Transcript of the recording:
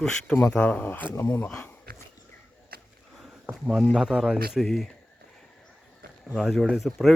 उत्कृष्ट म्हातारा नमुना. मांधाता राजाचं ही राजवाड्याचं प्रवेश.